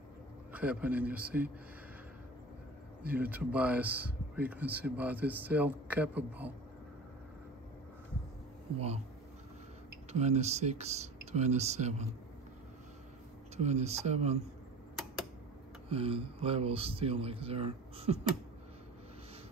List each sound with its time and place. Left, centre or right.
0.5 s speech: centre
3.2 s speech: centre
8.7 s speech: centre
10.1 s speech: centre
13.6 s speech: centre
15.9 s a man's voice: centre